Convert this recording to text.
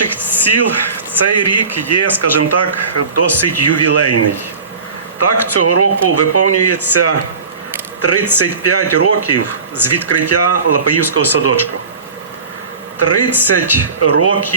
Сіл цей рік є, скажімо так, досить ювілейний. Так, цього року виповнюється 35 років з відкриття Лапаївського садочку. 30 років.